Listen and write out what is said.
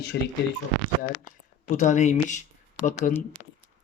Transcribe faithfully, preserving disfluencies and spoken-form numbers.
İçerikleri çok güzel. Bu da neymiş? Bakın.